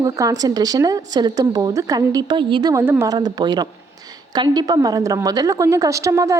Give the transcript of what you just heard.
உங்கள் கான்சன்ட்ரேஷனை செலுத்தும் போது கண்டிப்பாக இது வந்து மறந்து போயிடும். கண்டிப்பாக மறந்துடும். முதல்ல கொஞ்சம் கஷ்டமாக தான்.